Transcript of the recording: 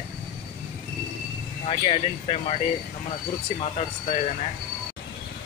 ಹಾಗೆ ಐಡೆಂಟಿಫೈ ಮಾಡಿ ನಮ್ಮನ್ನು ಗುರುತಿಸಿ ಮಾತಾಡಿಸ್ತಾ ಇದ್ದಾನೆ.